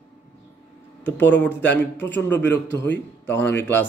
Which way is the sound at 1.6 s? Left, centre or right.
Centre.